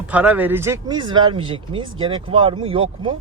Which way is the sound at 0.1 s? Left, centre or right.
Centre.